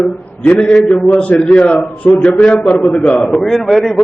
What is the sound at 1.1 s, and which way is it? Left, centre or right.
A man's voice, left.